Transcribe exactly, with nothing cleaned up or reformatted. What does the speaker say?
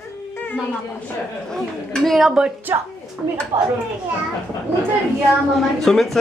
मेरा बच्चा, मेरा पारो उधर गया मामा। Sumit.